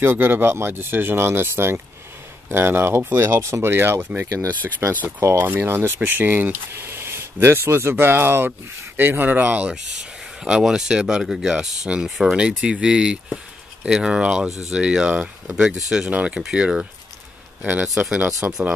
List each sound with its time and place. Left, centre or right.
0.0 s speech: right
5.2 s a man's voice: right; by 17.8 s centre
17.8 s speech: centre
18.1 s speech: centre